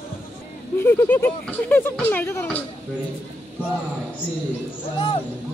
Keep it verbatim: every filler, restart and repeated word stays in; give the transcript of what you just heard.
Ready? Five, six, seven.